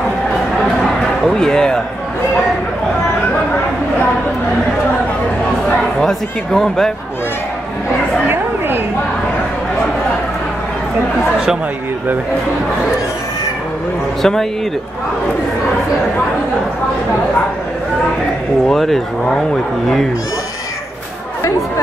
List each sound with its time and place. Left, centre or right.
1.2 s speech: centre
5.9 s speech: centre
8.3 s a sound: right
14.2 s speech: centre
18.7 s speech: centre